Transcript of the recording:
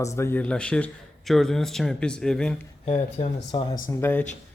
Ərazidə yerləşir. Gördüyünüz kimi biz evin həyətyanı sahəsindəyik.